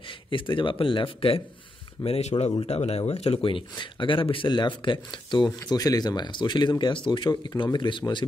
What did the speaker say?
इससे जब अपन लेफ्ट गए, मैंने थोड़ा उल्टा बनाया हुआ है, चलो कोई नहीं, अगर आप इससे लेफ्ट गए तो सोशलिज्म आया। सोशलिज्म क्या है? Socio economic responsibility.